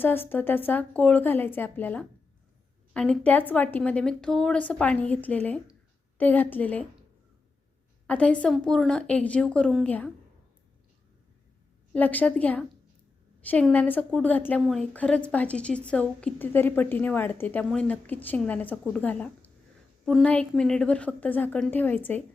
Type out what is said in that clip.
असतं त्याचा कोळ घालायचा आहे आपल्याला आणि त्याच वाटीमध्ये मी थोडंसं पाणी घेतलेलं आहे, ते घातलेलं आहे. आता हे संपूर्ण एकजीव करून घ्या. लक्षात घ्या, शेंगदाण्याचा कूट घातल्यामुळे खरंच भाजीची चव कितीतरी पटीने वाढते, त्यामुळे नक्कीच शेंगदाण्याचा कूट घाला. पुन्हा 1 मिनिटभर फक्त झाकण ठेवायचे.